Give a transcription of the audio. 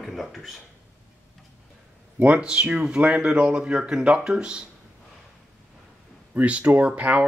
Conductors. Once you've landed all of your conductors, restore power.